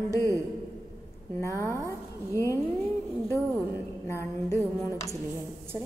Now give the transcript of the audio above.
ந இண்டு நண்டு, 3 சுழியம். சரி.